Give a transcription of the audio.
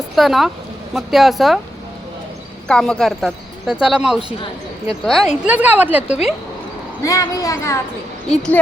असतं ना, मग ते असं कामं करतात. तर चला मावशी, येतो. हा. इथल्याच गावातले आहेत तुम्ही? नाही, आम्ही या गावातले. इथले.